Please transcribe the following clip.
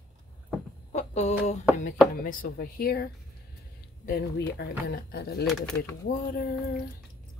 Uh-oh, I'm making a mess over here. Then we are gonna add a little bit of water.